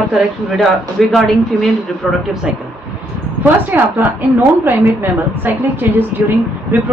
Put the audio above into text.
Correct regarding female reproductive cycle. First है आपका, in non primate mammal cyclic changes during.